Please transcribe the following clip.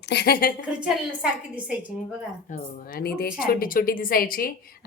Christian सारखी दिसायची मी बघा. हो, आणि ते छोटी छोटी दिसायची.